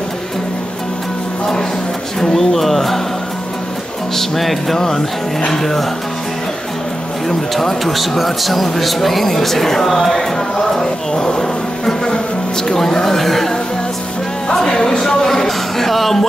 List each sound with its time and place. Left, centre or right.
2.1 s speech: centre
4.1 s speech: centre
7.2 s speech: centre